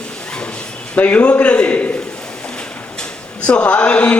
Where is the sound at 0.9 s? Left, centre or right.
Left.